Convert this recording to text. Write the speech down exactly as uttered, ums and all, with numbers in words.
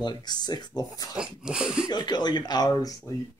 Like six in the fucking morning. I got like an hour of sleep.